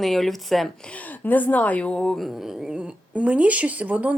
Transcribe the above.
Олівцем. Не знаю, мені щось воно.